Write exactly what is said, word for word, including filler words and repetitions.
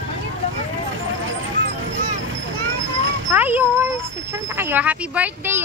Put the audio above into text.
Hi, yours! Picture na kayo. Happy birthday,